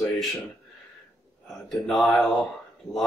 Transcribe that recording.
Denial,